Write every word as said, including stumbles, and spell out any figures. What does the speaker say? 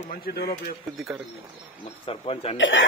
మంచి డెవలప్ చేస్తుంది. మాకు సర్పంచ్ అన్ని.